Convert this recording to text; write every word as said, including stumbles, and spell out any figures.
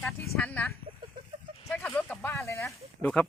กัสที่ฉันนะ ฉันขับรถกลับบ้านเลยนะ ดูครับ